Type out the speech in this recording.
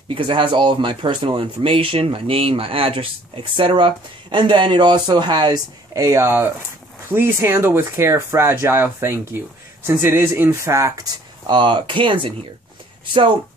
Because it has all of my personal information, my name, my address, etc. And then it also has a please handle with care, fragile, thank you, since it is in fact cans in here. So